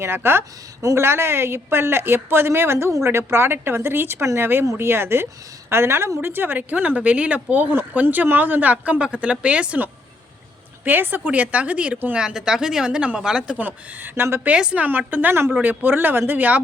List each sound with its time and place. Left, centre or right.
0.0 s a woman's voice: right
0.8 s speech: right
1.0 s a woman's voice: right
4.6 s speech: right
4.9 s a woman's voice: right; by 11.9 s centre
12.1 s a woman's voice: centre
13.6 s speech: right
14.4 s a woman's voice: centre
14.8 s speech: right